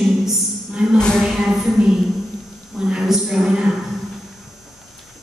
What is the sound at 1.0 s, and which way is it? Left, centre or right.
Speech, centre.